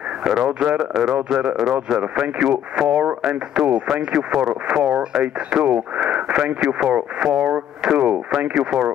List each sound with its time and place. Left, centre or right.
0.2 s speech: centre